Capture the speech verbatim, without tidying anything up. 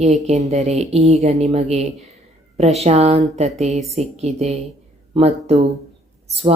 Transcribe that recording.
ಏಕೆಂದರೆ ಈಗ ನಿಮಗೆ ಪ್ರಶಾಂತತೆ ಸಿಕ್ಕಿದೆ ಮತ್ತು ಸ್ವ.